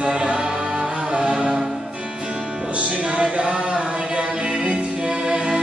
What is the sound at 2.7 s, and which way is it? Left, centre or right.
Music, right.